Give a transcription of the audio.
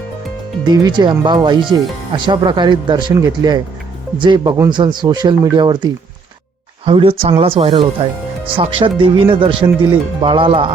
देवीचे अंबाबाईचे अशा प्रकारे दर्शन घेतले आहे, जे बघून सोशल मीडियावरती हा व्हिडिओ चांगलाच व्हायरल होत आहे. साक्षात देवीने दर्शन दिले बाळाला.